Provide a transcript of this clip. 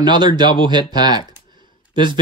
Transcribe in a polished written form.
Another double hit pack. This